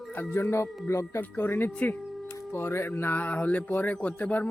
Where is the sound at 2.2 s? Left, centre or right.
Left.